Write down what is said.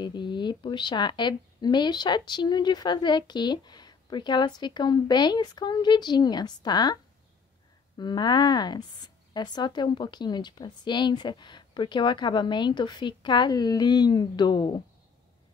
E puxar. É meio chatinho de fazer aqui, porque elas ficam bem escondidinhas, tá? Mas é só ter um pouquinho de paciência, porque o acabamento fica lindo.